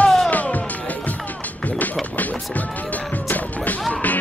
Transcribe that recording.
Hey, let me park my whip so I can get out and talk my shit.